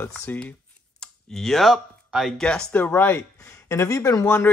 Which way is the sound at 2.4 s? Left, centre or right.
Centre.